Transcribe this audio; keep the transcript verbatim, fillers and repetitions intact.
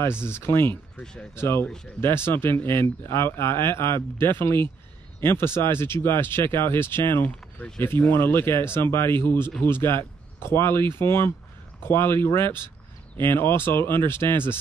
Is clean. Appreciate that. So Appreciate that's something, and I, I, I definitely emphasize that you guys check out his channel if you Appreciate that. Appreciate want to look at that. somebody who's who's got quality form, quality reps, and also understands the